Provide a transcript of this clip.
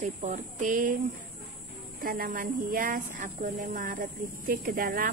Reporting tanaman hias Aglonema red lipstick ke dalam.